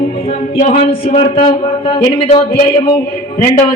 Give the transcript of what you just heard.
యోహాను సువార్త 8వ అధ్యాయము 2వ.